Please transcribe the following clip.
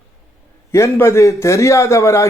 என்பது தெரியாதவராக.